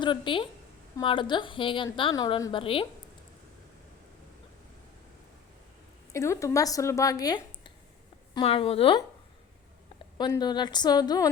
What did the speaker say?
ರೊಟ್ಟಿ ಮಾಡೋದು ಹೇಗೆ ಅಂತ ನೋಡೋಣ ಬರ್ರಿ. ಇದು ತುಂಬ ಸುಲಭವಾಗಿ ಮಾಡ್ಬೋದು. ಒಂದು ಲಟ್ಸೋದು.